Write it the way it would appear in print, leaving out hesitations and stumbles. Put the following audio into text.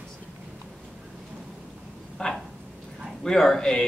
Hi. We are a